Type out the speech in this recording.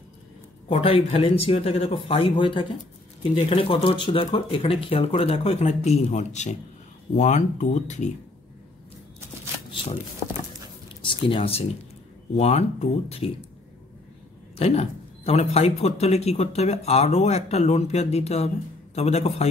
কটাই ভ্যালেন্সি হয়ে থাকে দেখো, 5 হয়ে থাকে, কিন্তু এখানে কত হচ্ছে দেখো, এখানে খেয়াল করে দেখো, এখানে 3 হচ্ছে, 1 2 3, সরি স্ক্রিনে আসেনি, 1 2 3, তাই না? তার মানে 5 করতে হলে কি করতে হবে, আরও একটা লোন পেয়ার দিতে হবে, তবে দেখো 5।